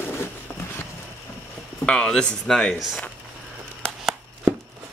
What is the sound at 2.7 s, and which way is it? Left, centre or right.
Speech, centre.